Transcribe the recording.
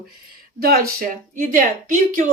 Далі йде пів.